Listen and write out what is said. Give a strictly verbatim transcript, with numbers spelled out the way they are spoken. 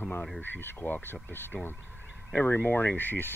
Come out here, she squawks up a storm. Every morning she's